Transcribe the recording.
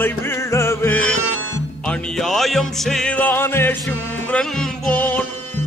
விழவே அநியாயம் செய்தானே Shimron phone.